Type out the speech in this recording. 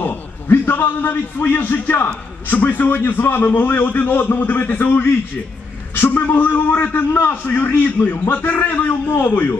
Віддавали навіть своє життя, щоб ми сьогодні з вами могли один одному дивитися у вічі, щоб ми могли говорити нашою рідною, материною мовою.